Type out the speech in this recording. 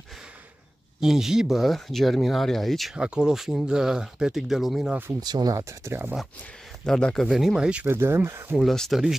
Inhibă germinarea aici, acolo fiind petic de lumină a funcționat treaba. Dar dacă venim aici, vedem un lăstăriș.